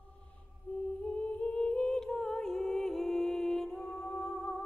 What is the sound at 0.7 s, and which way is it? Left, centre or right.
Humming, left.